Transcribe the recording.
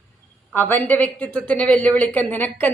അവന്റെ വ്യക്തിത്വത്തിനെ വെല്ലുവിളിക്കാൻ നിനക്ക്.